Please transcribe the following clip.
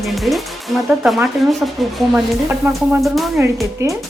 ರೀ. ಮತ್ತು ಟಮಾಟಿನೂ ಸ್ವಲ್ಪ ರುಬ್ಕೊಂಬಂದೀನಿ, ಕಟ್ ಮಾಡ್ಕೊಂಬಂದ್ರೂ ನಡಿತೈತಿ.